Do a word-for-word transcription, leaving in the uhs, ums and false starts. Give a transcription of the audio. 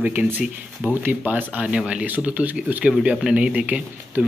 Vacancy बहुत ही पास आने वाली है। सो दोस्तों उसके, उसके वीडियो आपने नहीं देखे तो।